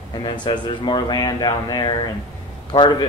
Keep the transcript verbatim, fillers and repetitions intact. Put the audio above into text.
And then says there's more land down there, and part of it.